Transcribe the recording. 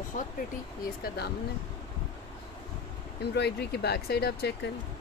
बहुत प्रिटी। ये इसका दामन है। एम्ब्रॉयडरी की बैक साइड आप चेक करें।